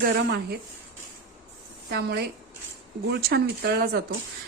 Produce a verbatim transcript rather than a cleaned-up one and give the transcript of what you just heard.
गरम आहेत, त्यामुळे गूळ छान वितळला जातो.